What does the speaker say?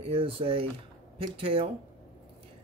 Is a pigtail.